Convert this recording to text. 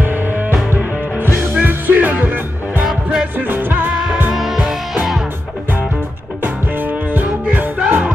Chiseling, chiseling my precious time. So get down.